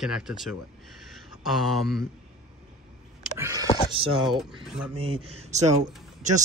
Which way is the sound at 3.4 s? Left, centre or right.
Centre.